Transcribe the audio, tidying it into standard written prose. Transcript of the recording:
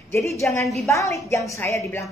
Jadi jangan dibalik, yang saya dibilang.